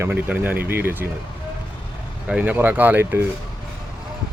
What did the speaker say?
വേണ്ടിയിട്ടാണ് ഞാൻ ഈ വീഡിയോ ചെയ്യുന്നത്. കഴിഞ്ഞ കുറേ കാലമായിട്ട്.